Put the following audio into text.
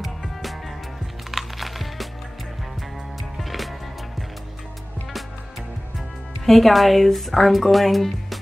Hey guys, I'm going.